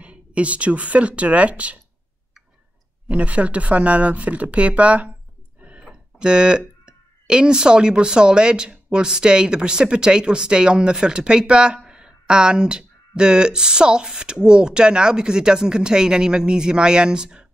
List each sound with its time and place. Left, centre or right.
0.0 s speech: right
3.1 s speech: right
5.6 s a sound: right
6.9 s speech: centre